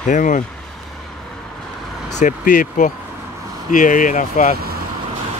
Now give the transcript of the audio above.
Yeah, man. Say people, here rain a fall.